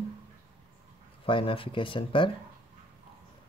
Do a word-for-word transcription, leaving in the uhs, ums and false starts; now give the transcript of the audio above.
Find navigation bar.